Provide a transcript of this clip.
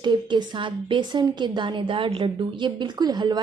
Step के साथ बेसन के दानेदार लड्डू। ये बिल्कुल हलवाई।